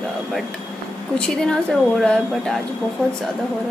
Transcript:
But कुछ ही दिनों से हो रहा है, बट आज बहुत ज़्यादा हो रहा है।